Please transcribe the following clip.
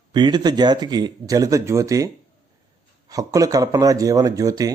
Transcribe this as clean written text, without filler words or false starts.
పీడిత జాతికి జలిత జ్యోతి, హక్కుల కల్పనా జీవన జ్యోతి.